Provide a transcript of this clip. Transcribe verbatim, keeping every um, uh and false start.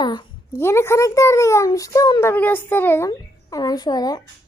Yeni karakter de gelmişti. Onu da bir gösterelim. Hemen şöyle.